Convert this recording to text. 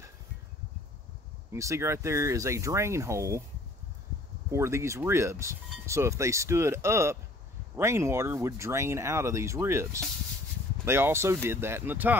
You can see right there is a drain hole for these ribs. So if they stood up, rainwater would drain out of these ribs. They also did that in the top.